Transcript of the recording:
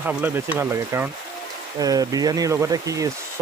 খাবলৈ বেছি ভাল লাগে, কাৰণ বিৰিয়ানীৰ লগতে কি।